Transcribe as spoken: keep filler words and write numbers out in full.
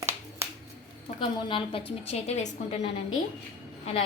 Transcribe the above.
ఒక మూడు నాలుగు పచ్చిమిర్చి అయితే వేసుకుంటున్నానండి. అలా.